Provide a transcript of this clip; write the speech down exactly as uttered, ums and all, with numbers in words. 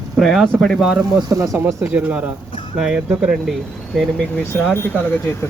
ప్రయాసపడి భారం మోస్తున్న సమస్త జనులారా, నా యొద్దకు రండి, నేను మీకు విశ్రాంతి కలగజేతును.